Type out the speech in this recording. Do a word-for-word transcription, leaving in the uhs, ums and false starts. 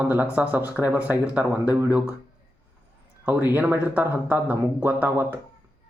ಒಂದು ಲಕ್ಷ ಸಬ್ಸ್ಕ್ರೈಬರ್ಸ್ ಆಗಿರ್ತಾರೆ ಒಂದೇ ವೀಡಿಯೋಕ್ಕೆ. ಅವ್ರು ಏನು ಮಾಡಿರ್ತಾರೆ ಅಂಥದ್ದು ನಮಗೆ ಗೊತ್ತಾಗತ್ತೆ.